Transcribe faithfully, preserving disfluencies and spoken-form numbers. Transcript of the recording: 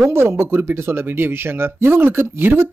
ரொம்ப ரொம்ப குறிப்பிட்டு சொல்ல வேண்டிய விஷயங்க. இவங்களுக்கு இருபத்தி